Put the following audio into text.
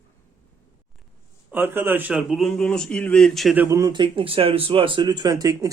Arkadaşlar, bulunduğunuz il ve ilçede bunun teknik servisi varsa lütfen teknik